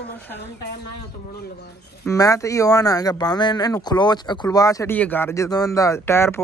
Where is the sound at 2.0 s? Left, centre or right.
Centre.